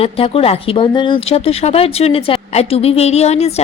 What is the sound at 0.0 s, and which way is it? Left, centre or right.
Speech, left.